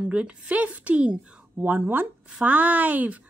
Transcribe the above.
115, 115.